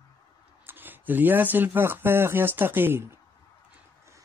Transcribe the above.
إلياس الفخفاخ يستقيل.